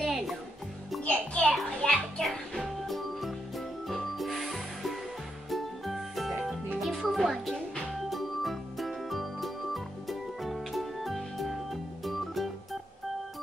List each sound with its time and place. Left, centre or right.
0.0 s music: centre
1.0 s music: left
1.5 s music: centre